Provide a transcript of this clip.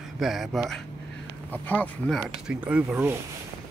there, but apart from that, I think overall,